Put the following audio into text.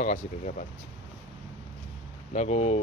Tagasi kõigepealt. Nagu.